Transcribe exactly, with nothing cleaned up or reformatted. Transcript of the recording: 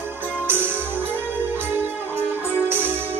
(no speech)